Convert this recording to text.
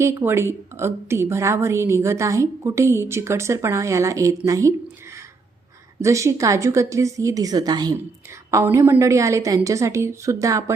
एक वडी अगदी भराभरी निघत आहे, कुठेही चिकटसरपणा याला येत नाही. जशी काजू कतलीच ही दिसत आहे. पाहुणे मंडळी आले त्यांच्यासाठी सुद्धा आपण.